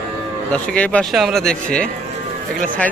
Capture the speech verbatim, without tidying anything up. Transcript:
দর্শক, এই পাশে আমরা দেখছি এগুলো সাইজ।